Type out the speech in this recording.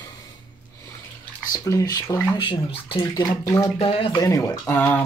Splish, splash, I was taking a blood bath. Anyway,